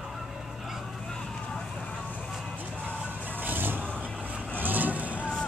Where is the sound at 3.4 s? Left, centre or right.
Right.